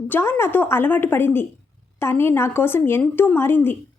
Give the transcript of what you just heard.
John నాతో అలవాటు పడింది. తనే నా కోసం ఎంతో మారింది.